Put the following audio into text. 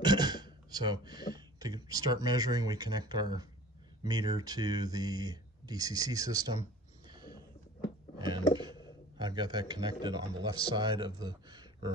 So to start measuring, we connect our meter to the DCC system, and I've got that connected on the left side of the, or